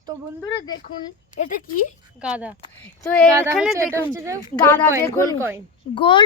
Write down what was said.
তো বন্ধুরা দেখুন, এটা কি? গাদা। তো এখানে দেখুন গাদা, দেখুন গোল্ড।